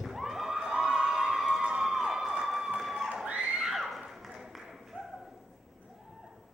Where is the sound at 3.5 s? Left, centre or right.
Centre.